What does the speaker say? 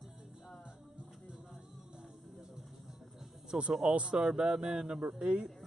It's also All-Star Batman number 8.